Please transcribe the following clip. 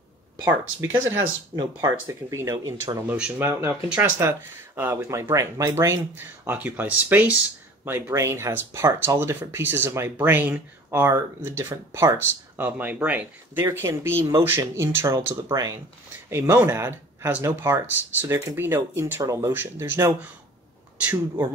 parts. Because it has no parts, there can be no internal motion. Now contrast that with my brain. My brain occupies space. My brain has parts. All the different pieces of my brain are the different parts of my brain. There can be motion internal to the brain. A monad has no parts, so there can be no internal motion. There's no two or